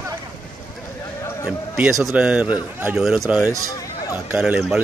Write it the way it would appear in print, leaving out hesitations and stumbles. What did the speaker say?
Empieza otra vez a llover otra vez acá en el embalse.